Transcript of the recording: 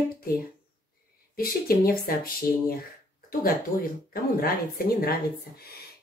Пишите мне в сообщениях, кто готовил, кому нравится, не нравится.